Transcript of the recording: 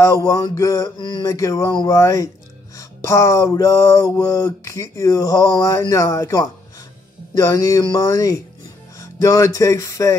One good, make it wrong right. Power will keep you home at night. Come on. Don't need money. Don't take fame.